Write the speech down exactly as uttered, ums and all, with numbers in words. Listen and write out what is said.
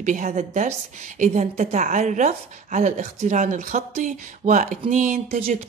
بهذا الدرس. إذا تتعرف على الاقتران الخطي، واثنين تجد.